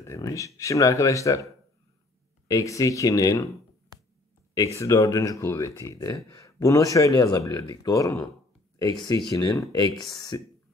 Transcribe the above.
Demiş. Şimdi arkadaşlar eksi 2'nin eksi 4. kuvvetiydi. Bunu şöyle yazabilirdik. Doğru mu? Eksi 2'nin eksi